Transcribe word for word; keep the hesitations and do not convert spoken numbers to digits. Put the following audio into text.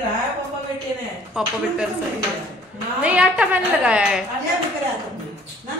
पापा बेटे ने। पापा बेटे ने सही। नहीं, आटा मैंने लगाया है।